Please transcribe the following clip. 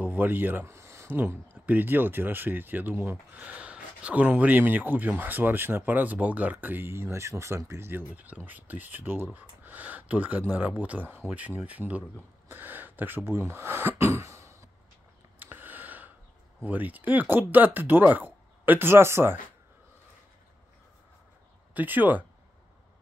Вольера. Ну, переделать и расширить. Я думаю, в скором времени купим сварочный аппарат с болгаркой и начну сам переделывать, потому что $1000 только одна работа очень и очень дорого. Так что будем варить. Эй, куда ты, дурак? Это же оса. Ты чё?